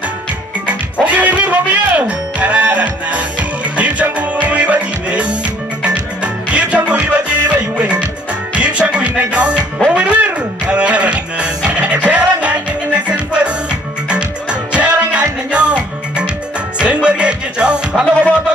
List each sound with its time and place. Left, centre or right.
1.0 s music: right